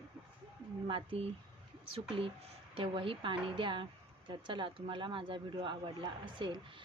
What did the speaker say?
माती सुकली तेव्हाही पाणी द्या. तर चला, तुम्हाला माझा व्हिडिओ आवडला असेल.